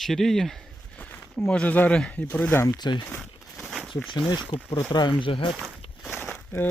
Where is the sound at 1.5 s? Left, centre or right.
Left.